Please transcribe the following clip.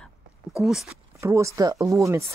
Куст просто ломится.